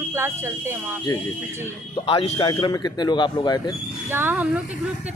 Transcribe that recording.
Class चलते हैं वहाँ। जी जी। तो आज इस कार्यक्रम में कितने लोग आप लोग आए थे? यहाँ हम लोग के ग्रुप के।